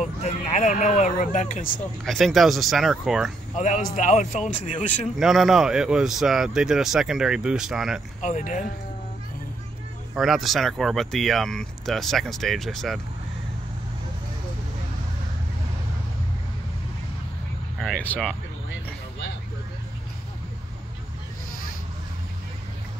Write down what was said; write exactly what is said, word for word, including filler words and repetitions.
Then I don't know what Rebecca. So I think that was the center core. Oh, that was the, oh, it fell into the ocean? No, no, no. It was, uh, they did a secondary boost on it. Oh, they did? Or not the center core, but the, um, the second stage, they said. All right, so...